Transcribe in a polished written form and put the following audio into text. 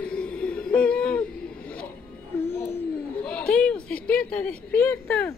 Tails, despierta, despierta.